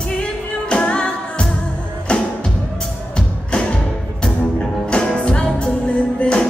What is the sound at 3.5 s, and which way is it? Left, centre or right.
Music, left.